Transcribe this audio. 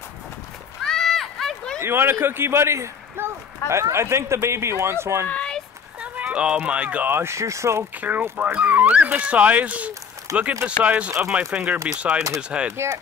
You want a cookie, buddy? No. I think the baby wants one. Oh my gosh, you're so cute, buddy. Look at the size. Look at the size of my finger beside his head. Here.